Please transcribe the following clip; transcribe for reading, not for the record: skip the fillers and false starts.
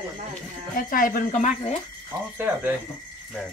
แอดชัยเพิ่นก็มักเลย เอาแซ่บเลย แม่น